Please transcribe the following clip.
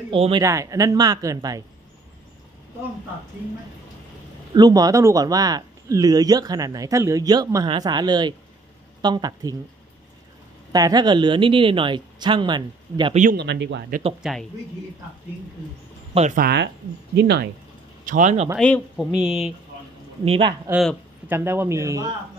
โอ้ไม่ได้ อันนั้นมากเกินไป ต้องตักทิ้งไหม ลุงหมอต้องดูก่อนว่า เหลือเยอะขนาดไหน ถ้าเหลือเยอะมหาศาลเลย ต้องตักทิ้ง แต่ถ้าเกิดเหลือนิดๆหน่อยๆช่างมัน อย่าไปยุ่งกับมันดีกว่า เดี๋ยวตกใจ วิธีตักทิ้งคือ เปิดฝานิดหน่อย ช้อนออกมา เอ้ยผมมีป่ะ เออจำได้ว่ามี แต่ว่า